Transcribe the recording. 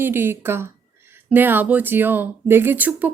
일이이까? 내 아버지여, 내게 축복.